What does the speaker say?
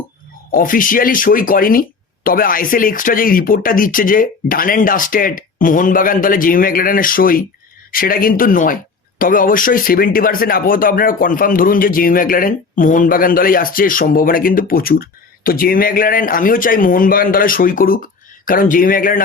Officially সই করেনি। তবে আইএসএল এক্সট্রা যেই রিপোর্টটা দিচ্ছে যে done and dusted Mohun Bagan দলে জেমি ম্যাকলারেনের সই, সেটা কিন্তু নয়। তবে অবশ্যই 70% আপাতত আপনারা কনফার্ম ধরুন যে জেমি ম্যাকলারেন মোহনবাগান দলেই আসছে, এর সম্ভাবনা কিন্তু প্রচুর। তো জেমি ম্যাকলারেন আমিও চাই মোহনবাগান দলে সই করুক, কারণ জেমি ম্যাকলারেন।